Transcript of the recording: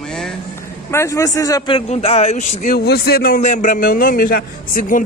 É. Mas você já pergunta. Ah, você não lembra meu nome já? Segunda.